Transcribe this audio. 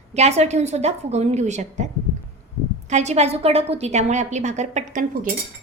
गॅसवर ठेवून सुद्धा फुगवून घेऊ शकतात. खालची बाजू कडक होती, त्यामुळे आपली भाकर पटकन फुगेल.